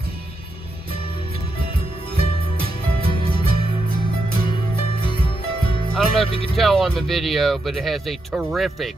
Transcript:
I don't know if you can tell on the video, but it has a terrific